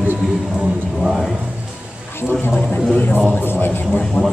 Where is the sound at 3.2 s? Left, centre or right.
Left.